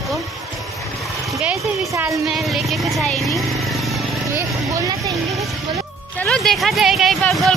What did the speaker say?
को गए थे विशाल में, लेके कुछ आए नहीं। ये बोलना चाहेंगे कुछ, बोलो। चलो देखा जाएगा एक बार गोल।